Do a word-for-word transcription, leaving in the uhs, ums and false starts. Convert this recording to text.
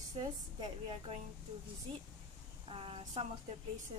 Places that we are going to visit. Uh, some of the places.